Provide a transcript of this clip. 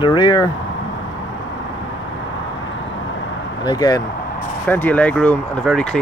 The rear, and again, plenty of legroom and a very clean.